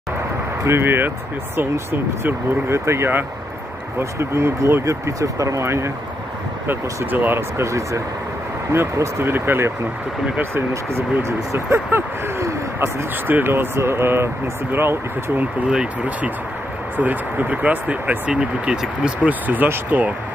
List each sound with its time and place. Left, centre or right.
0.7 s speech: right
6.7 s speech: right
15.7 s speech: centre